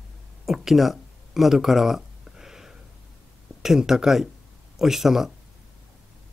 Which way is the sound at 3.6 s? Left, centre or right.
Centre.